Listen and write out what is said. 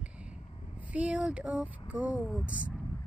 Field of Golds.